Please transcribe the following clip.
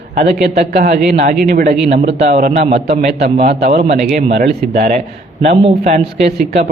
ಅದಕ್ಕೆ ತಕ್ಕ ಹಾಗೆ ನಾಗಿಣಿ ಬೆಡಗಿ ನಮ್ರತಾ ಅವರನ್ನ ಮತ್ತೊಮ್ಮೆ ತಮ್ಮ ತವರು ಮನೆಗೆ ಮರಳಿಸಿದ್ದಾರೆ. ನಮ್ಮ ಫ್ಯಾನ್ಸ್ಗೆ ಸಿಕ್ಕಾಪಟ್ಟೆ.